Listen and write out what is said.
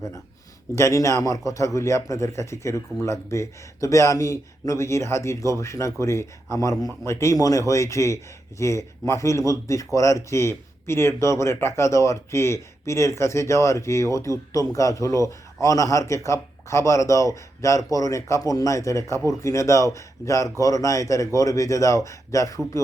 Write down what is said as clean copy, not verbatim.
না। জানি না আমার কথাগুলি আপনাদের কাছে কীরকম লাগবে, তবে আমি নবীজির হাদিস গবেষণা করে আমার এটাই মনে হয়েছে যে মাহফিল মজলিস করার চেয়ে, পীরের দরবারে টাকা দেওয়ার চেয়ে, পীরের কাছে যাওয়ার চেয়ে অতি উত্তম কাজ হলো অনাহারকে খাবার দাও, যার পরনে কাপড় নাই তারে কাপড় কিনে দাও, যার ঘর নাই তারে ঘর বেঁধে দাও, যার সুপে।